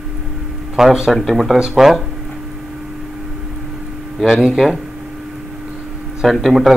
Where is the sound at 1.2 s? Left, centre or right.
Centre.